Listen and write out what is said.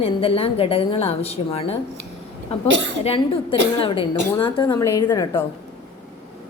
എന്തെല്ലാം ഘടകങ്ങൾ ആവശ്യമാണ്? അപ്പോൾ രണ്ട് ഉത്തരങ്ങൾ അവിടെ ഉണ്ട്. മൂന്നാമത്തത് നമ്മൾ എഴുതണം കേട്ടോ.